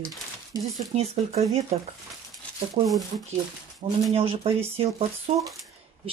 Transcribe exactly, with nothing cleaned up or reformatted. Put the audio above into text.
Здесь вот несколько веток, такой вот букет. Он у меня уже повисел, подсох. И